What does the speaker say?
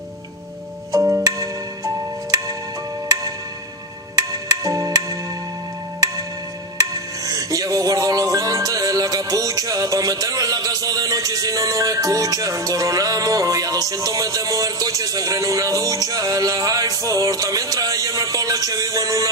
Llevo guardo los guantes, la capucha, pa' meternos en la casa de noche si no nos escuchan. Coronamos y a 200 metemos el coche, sangre en una ducha. La Air Force también traje lleno el poloche, vivo en una.